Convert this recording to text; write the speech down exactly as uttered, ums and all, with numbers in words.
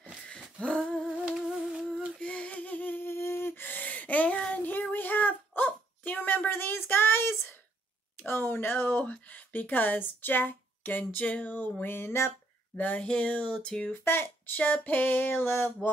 Okay. And here we have, oh, do you remember these guys? Oh no, because Jack and Jill went up the hill to fetch a pail of water.